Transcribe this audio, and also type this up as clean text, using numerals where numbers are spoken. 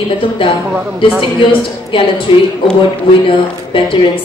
ꯃꯇꯨꯡꯗ Distinguished Gallantry Award winner veterans.